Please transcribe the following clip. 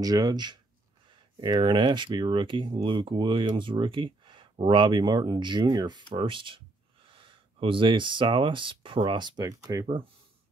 Judge, Aaron Ashby rookie, Luke Williams rookie, Robbie Martin Jr. first, Jose Salas prospect paper.